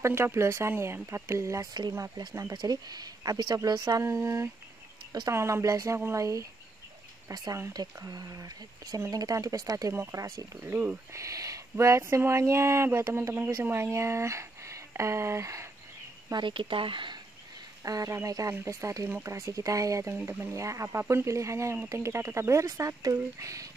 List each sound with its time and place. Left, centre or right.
0.0 s speech: right
1.7 s speech: right
4.0 s speech: right
7.2 s speech: right
10.6 s speech: right
11.1 s speech: right
16.3 s speech: right
17.8 s speech: right